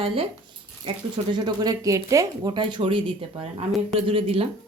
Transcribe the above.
চাইলে একটু ছোট ছোট করে কেটে গোটায় ছড়িয়ে দিতে পারেন। আমি একটু দূরে দিলাম।